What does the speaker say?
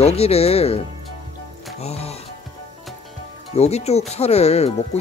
여기 쪽 살을 먹고.